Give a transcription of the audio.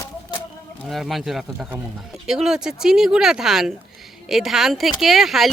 আমি আর মানুষের হাতে দেখাবো না। এগুলো হচ্ছে চিনি গুঁড়া ধান। এই ধান থেকে।